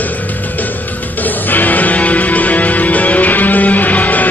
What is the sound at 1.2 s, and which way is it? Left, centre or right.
Music, left.